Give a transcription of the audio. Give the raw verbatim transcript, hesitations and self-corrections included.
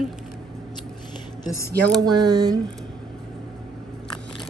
This yellow one.